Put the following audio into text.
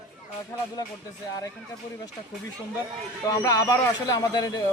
খেলাধুলা করতেছে। আর এখানকার পরিবেশটা খুবই সুন্দর। তো আমরা আবারও আসলে আমাদের।